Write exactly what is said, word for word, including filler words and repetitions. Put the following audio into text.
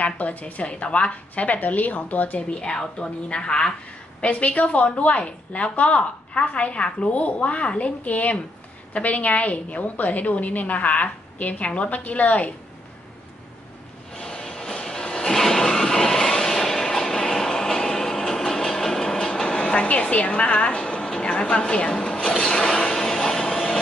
การเปิดเฉยๆ แต่ว่าใช้แบตเตอรี่ของตัว เจ บี แอล ตัวนี้นะคะ เป็น speakerphone ด้วย แล้วก็ถ้าใครอยากรู้ว่าเล่นเกม จะเป็นยังไง เดี๋ยวอุ้มเปิดให้ดูนิดนึงนะคะ เกมแข่งรถเมื่อกี้เลย สังเกตเสียงนะคะ อยากให้ฟังเสียง